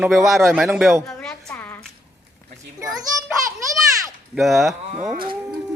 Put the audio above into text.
น้องเบลว่าอร่อยไหมน้องเบล กับหน้าตา มาชิมก่อน หนูกินเผ็ดไม่ได้ เด้อโอ้